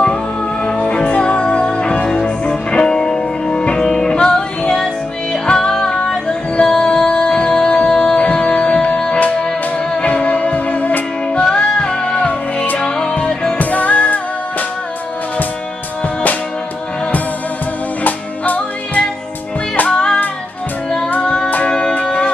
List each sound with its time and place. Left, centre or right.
0.7 s music: left
10.0 s music: left
11.5 s music: left
13.6 s music: left
18.0 s music: left
19.9 s music: left
21.2 s music: left